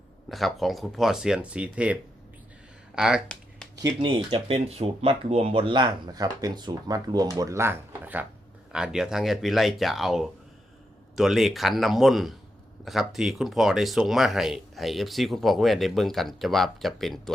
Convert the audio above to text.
นะครับของคุณพ่อเซียนศรีเทพ คลิปนี้จะเป็นสูตรมัดรวมบนล่างนะครับ เป็นสูตรมัดรวมบนล่างนะครับเดี๋ยวทางแอดวิไลจะเอา ตัวเลขขันน้ำมนต์นะครับ ที่คุณพ่อได้ส่งมาให้ FC คุณพ่อคุณแม่ได้เบิ่งกันจะว่าจะเป็นตัว